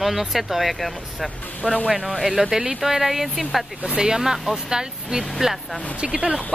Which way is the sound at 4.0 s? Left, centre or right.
Centre.